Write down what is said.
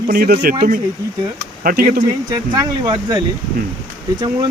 पण इथंच आहे तुम्ही. माणसं आहेत इथं. हा, ठीक आहे, तुम्ही यांच्यात चांगली वाद झाली. त्याच्यामुळे.